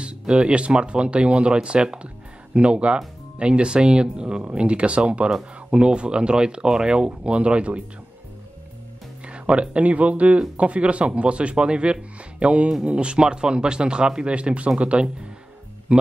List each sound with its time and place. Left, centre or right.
0.0 s speech: right
9.2 s speech: right